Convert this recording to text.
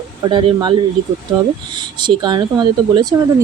অর্ডারের মাল রেডি করতে হবে। সেই কারণে তোমাদের তো বলেছি আমাদের।